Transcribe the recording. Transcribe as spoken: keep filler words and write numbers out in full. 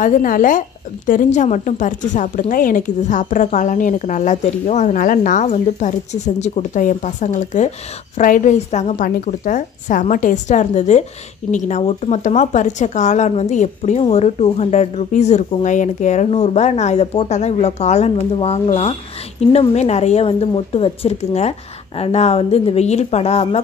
அதனால தெரிஞ்சால் மட்டும் பறித்து சாப்பிடுங்க. எனக்கு இது சாப்பிட்ற காளான்னு எனக்கு நல்லா தெரியும். அதனால் நான் வந்து பறித்து செஞ்சு கொடுத்தேன் என் பசங்களுக்கு. ஃப்ரைட் ரைஸ் தாங்க பண்ணி கொடுத்தேன். செம டேஸ்ட்டாக இருந்தது. இன்றைக்கி நான் ஒட்டு மொத்தமாக பறித்த காளான் வந்து எப்படியும் ஒரு two hundred rupees இருக்குங்க. எனக்கு இரநூறுபா நான் இதை போட்டால் தான் இவ்வளோ காளான் வந்து வாங்கலாம். இன்னுமே நிறைய வந்து மொட்டு வச்சுருக்குங்க. நான் வந்து இந்த வெயில் படாமல்.